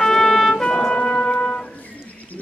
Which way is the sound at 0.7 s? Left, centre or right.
Left.